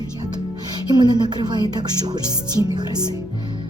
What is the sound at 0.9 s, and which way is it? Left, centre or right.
Speech, centre.